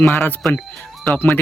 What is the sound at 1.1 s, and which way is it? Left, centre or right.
Speech, left.